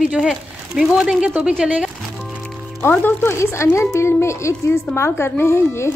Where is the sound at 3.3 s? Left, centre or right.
Left.